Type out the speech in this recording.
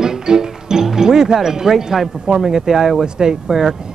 We've had a great time performing at the Iowa State Fair.